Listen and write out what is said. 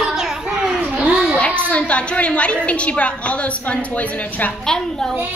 Ooh, excellent thought. Jordan, why do you think she brought all those fun toys in her truck? I don't know.